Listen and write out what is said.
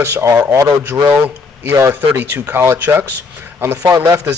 Are Autodrill ER32 collet chucks. On the far left is